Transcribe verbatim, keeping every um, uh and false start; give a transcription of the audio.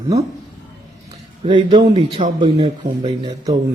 နော်။ Grade သုံးဒီခြောက်ပိတ်နဲ့ခုနစ်ပိတ်နဲ့သုံး။